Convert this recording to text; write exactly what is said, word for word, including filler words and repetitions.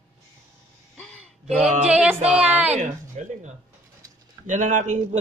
Kay M J S na yan. Dami, ah. Galing ah. Yan ang aking.